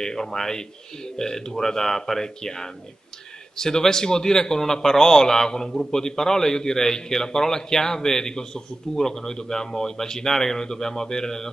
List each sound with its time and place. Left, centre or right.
0.0 s a man's voice: centre